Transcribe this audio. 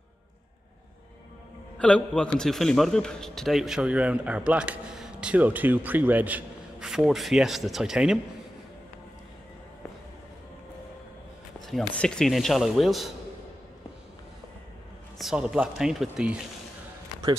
Hello, welcome to Finlay Motor Group. Today we'll show you around our black 202 pre-reg Ford Fiesta Titanium. Sitting on 16-inch alloy wheels, solid black paint with the Priv.